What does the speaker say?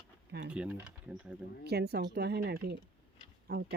ค่ะ เขียนใส่ไป เขียนสองตัวให้หน่อยพี่ เอา